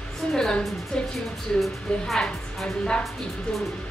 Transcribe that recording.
Sundaland will take you to the heights, as in that peak. It will